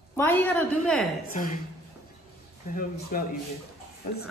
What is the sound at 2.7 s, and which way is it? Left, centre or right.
Speech, left.